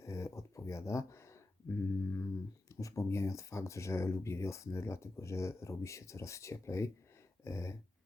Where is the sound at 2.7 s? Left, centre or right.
Left.